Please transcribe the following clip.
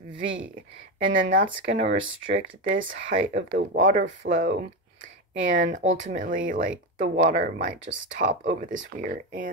V. And then that's going to restrict this height of the water flow, and ultimately, like, the water might just top over this weir and